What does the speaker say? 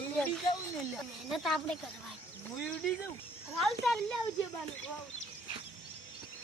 ઉડી જાઉં ને લ્યા. મહેનત આપણે કરવાની. હું ઉડી જાઉં. રાહુલ તાર લેવજે બાનું.